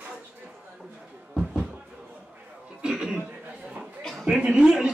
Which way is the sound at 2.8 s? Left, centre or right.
Centre.